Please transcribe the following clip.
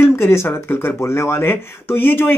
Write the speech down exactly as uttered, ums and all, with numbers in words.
Film के लिए शरद केलकर बोलने वाले हैं। तो ये जो एक